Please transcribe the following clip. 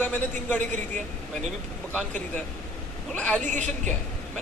मैंने 3 गाड़ी खरीदी है, मैंने भी मकान खरीदा है। मतलब एलिगेशन क्या है?